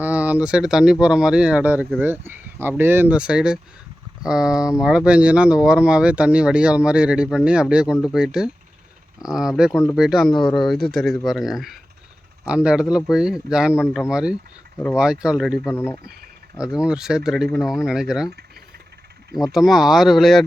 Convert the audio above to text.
அந்த சைடு தண்ணி போகிற மாதிரியும் இடம் இருக்குது. அப்படியே இந்த சைடு மழை பெஞ்சுன்னா அந்த ஓரமாகவே தண்ணி வடிகால் மாதிரி ரெடி பண்ணி அப்படியே கொண்டு போயிட்டு அந்த ஒரு இது தெரியுது பாருங்கள், அந்த இடத்துல போய் ஜாயின் பண்ணுற மாதிரி ஒரு வாய்க்கால் ரெடி பண்ணணும். அதுவும் சேர்த்து ரெடி பண்ணுவாங்கன்னு நினைக்கிறேன். மொத்தமாக 6 விளையாட்டு.